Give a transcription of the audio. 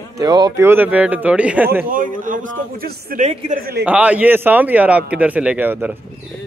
ते ओ प्यो दे पेट थोड़ी है। आप उसको पूछो स्नेक किधर से लेके। हाँ ये सांप यार आप किधर से लेके आए उधर?